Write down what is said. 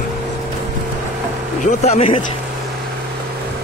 Juntamente.